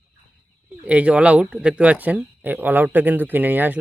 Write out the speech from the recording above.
এই যে all out দেখতে পাচ্ছেন, এই অল আউটটা কিন্তু কিনে নিয়ে আসলাম।